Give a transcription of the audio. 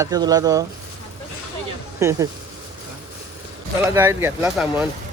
लागते तुला तो. चला गाईत, घेतला सामान.